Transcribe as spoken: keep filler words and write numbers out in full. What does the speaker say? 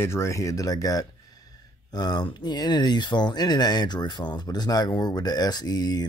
Right here that I got. Um, any of these phones, any of the Android phones, but it's not gonna work with the S E.